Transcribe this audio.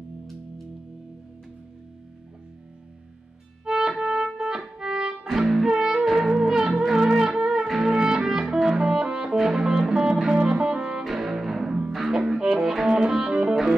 (no speech)